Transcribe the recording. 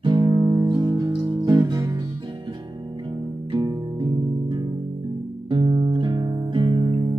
(no speech)